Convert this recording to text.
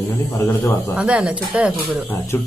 വറുകെടുത്ത് വറുത്തത്. അത് തന്നെ ചുട്ട ചക്കക്കുരു.